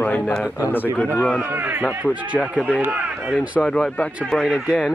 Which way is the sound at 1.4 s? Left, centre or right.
Right.